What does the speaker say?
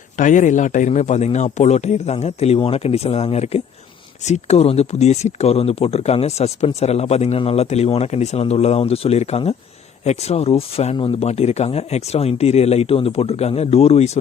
Tyre எல்லா டயருமே பார்த்தீங்கன்னா Apollo tyre தாங்க. தெளிவான கண்டிஷனில் தாங்க இருக்குது. சீட் கவர் வந்து புதிய சீட் கவர் வந்து போட்டிருக்காங்க. சஸ்பென்சர் எல்லாம் பார்த்தீங்கன்னா நல்லா தெளிவான கண்டிஷனில் வந்து உள்ளதாக வந்து சொல்லியிருக்காங்க. Extra roof fan வந்து மாட்டியிருக்காங்க. எக்ஸ்ட்ரா இன்டீரியர் லைட்டும் வந்து போட்டிருக்காங்க. Door visor.